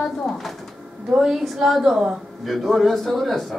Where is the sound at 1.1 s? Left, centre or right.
Centre.